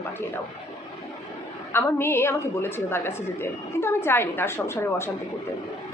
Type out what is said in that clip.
পাঠিয়ে দাও। আমার মেয়ে আমাকে বলেছিল তার কাছে যেতে, কিন্তু আমি চাইনি তার সংসারে অশান্তি করতে।